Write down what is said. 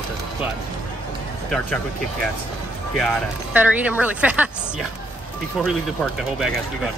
But dark chocolate Kit Kats, gotta. Better eat them really fast. Yeah. Before we leave the park, the whole bag has to be gone.